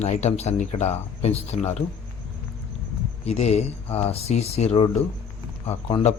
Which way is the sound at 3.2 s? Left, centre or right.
Left.